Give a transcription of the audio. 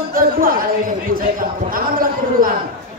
Kedua kali ini di set yang pertama dalam kedudukan.